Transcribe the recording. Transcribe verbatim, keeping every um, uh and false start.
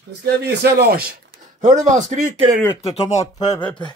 Nu ska jag visa Lars. Hör du vad han skriker där ute, tomat...